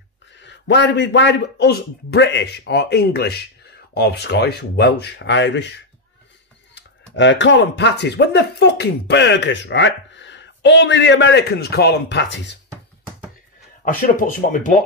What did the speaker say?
Why do we us British or English or Scottish, Welsh, Irish, call them patties when they're fucking burgers, right? Only the Americans call them patties. I should have put some on my block.